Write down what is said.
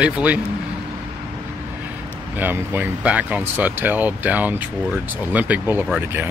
Safely. Now I'm going back on Sawtelle down towards Olympic Boulevard again.